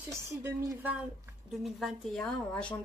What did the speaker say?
Ceci 2020-2021, agenda.